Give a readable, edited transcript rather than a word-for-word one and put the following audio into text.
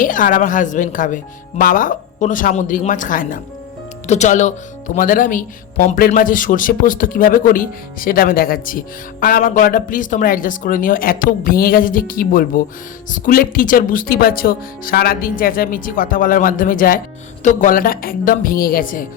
আর আমার হাজব্যান্ড খাবে, বাবা কোনো সামুদ্রিক মাছ খায় না। তো চলো তোমাদের আমি পমফ্রেট মাছের সর্ষে পোস্ত কীভাবে করি সেটা আমি দেখাচ্ছি। আর আমার গলাটা প্লিজ তোমরা অ্যাডজাস্ট করে নিও, এত ভেঙে গেছে যে কী বলবো। স্কুলের টিচার বুঝতেই পারছো, সারাদিন চেঁচামেচি কথা বলার মাধ্যমে যায়, তো গলাটা একদম ভেঙে গেছে।